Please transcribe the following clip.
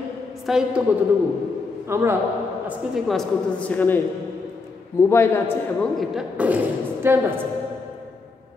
স্থায়িত্ব কতটুকু? আমরা আজকে যে ক্লাস করতেছি সেখানে মোবাইল আছে এবং একটা স্ট্যান্ড আছে।